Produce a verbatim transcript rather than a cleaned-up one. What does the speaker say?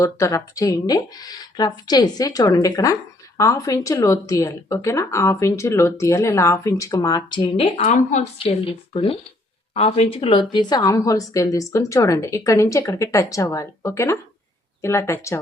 లోతుతో rough చేయండి. Rough చేసి చూడండి, ఇక్కడ హాఫ్ ఇంచ్ లోతు తీయాలి. ఓకేనా? హాఫ్ ఇంచ్ లోతు తీయాలి. ఇలా హాఫ్ ఇంచ్కి మార్క్ చేయండి. Arm hole scale తీసుకుని హాఫ్ ఇంచ్కి లోతు తీసి arm hole scale తీసుకుని చూడండి, ఇక్కడ నుంచి ఇక్కడికి టచ్ అవ్వాలి. ఓకేనా? ఇలా టచ్ అవ్వాలి.